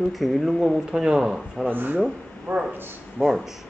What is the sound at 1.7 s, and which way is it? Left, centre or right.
Speech, right.